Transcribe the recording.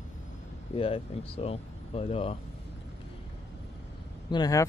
Yeah, I think so. But I'm gonna have